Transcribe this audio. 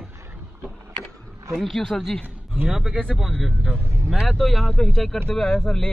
Thank you sir जी। यहाँ पे कैसे पहुँच गए फिर आप? मैं तो यहाँ पे हिचाई करते हुए आया सर, ले।